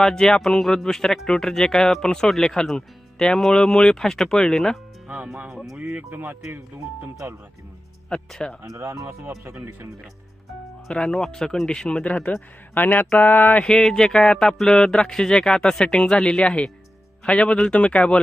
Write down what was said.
जे आपण growth booster activator जे काय आपण सोडले खालून, त्यामुळं मुळी फास्ट पडली ना? हा, मुळी एकदम आता एकदम उत्तम चालू राहते मुळी. आणि रान असं वापसा कंडिशन मध्ये राहते. रान वापसा कंडिशनमध्ये राहतं. आणि आता हे जे काय आता आपलं द्राक्ष जे काय आता सेटिंग झालेली आहे, ह्याच्याबद्दल तुम्ही काय बोला?